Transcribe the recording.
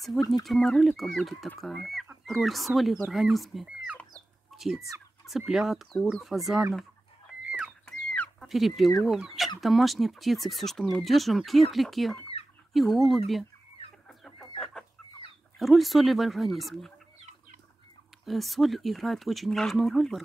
Сегодня тема ролика будет такая. Роль соли в организме птиц. Цыплят, кур, фазанов, перепелов, домашние птицы, все, что мы удерживаем, кеклики и голуби. Роль соли в организме. Соль играет очень важную роль в